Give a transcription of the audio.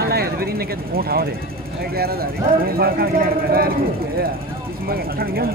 उठाओ दे।